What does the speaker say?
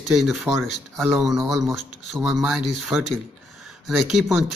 Stay in the forest, alone almost, so my mind is fertile. And I keep on